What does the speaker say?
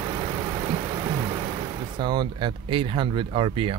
The sound at 800 RPM.